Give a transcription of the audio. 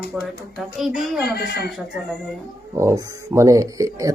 করে টুকটাক, এই দিয়েই আমাদের সংসার চলে ভাইয়া। ও মানে।